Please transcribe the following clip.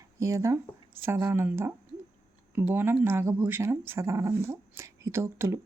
యథా సదానంద. బోనం నాగభూషణం సదానంద. హితోక్తులు.